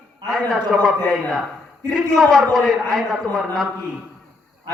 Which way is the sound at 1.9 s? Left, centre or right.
Centre.